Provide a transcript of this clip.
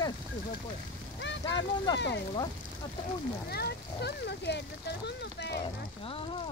Tää mun toula. Että mun. Sunnu sieltä, sunnu peena. Jaha.